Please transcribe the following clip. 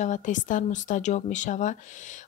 Тезтар мустаҷоб мешавад.